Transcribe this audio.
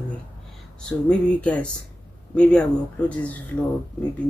So maybe you guys, maybe I will upload this vlog maybe.